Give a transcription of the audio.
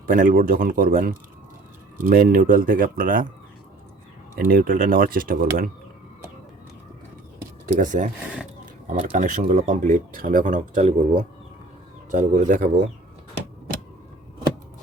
Panel board যখন করবেন, main neutral থেকে আপনারা এই নিউট্রালটা নেওয়ার চেষ্টা করবেন। ঠিক আছে, আমার কানেকশনগুলো কমপ্লিট। আমি এখন চালু করব, চালু করে দেখাবো।